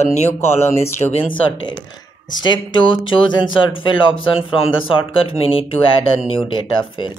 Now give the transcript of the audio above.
A new column is to be inserted. Step 2. Choose Insert Field option from the shortcut menu to add a new data field.